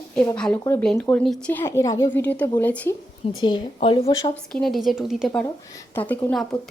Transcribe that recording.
এবার ভালো করে ব্লেন্ড করে নিচ্ছি। হ্যাঁ, এর আগেও ভিডিওতে বলেছি যে অল ওভার সব স্কিনে DJ2 দিতে পারো, তাতে কোনো আপত্তি।